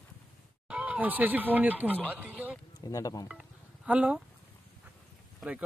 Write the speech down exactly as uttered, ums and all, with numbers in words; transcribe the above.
Shashi phone చేస్తుండు. ఏంటంటే మామ? హలో.